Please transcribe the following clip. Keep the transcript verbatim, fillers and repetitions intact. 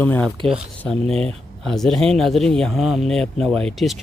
में आपके सामने हाज़िर हैं। नाज़रीन, यहाँ हमने अपना वाई टी।